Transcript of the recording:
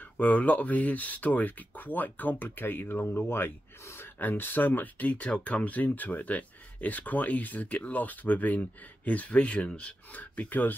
Where a lot of his stories get quite complicated along the way, and so much detail comes into it that it's quite easy to get lost within his visions, because